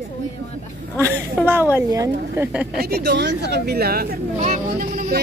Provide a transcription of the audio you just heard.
Bawal yan. Pwede doon sa kabila.